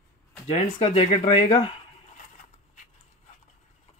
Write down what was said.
Gents का jacket रहेगा।